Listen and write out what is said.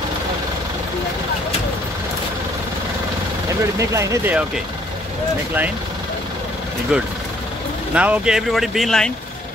Everybody make line, eh, there, okay. Make line. Good. Now, okay, everybody be in line.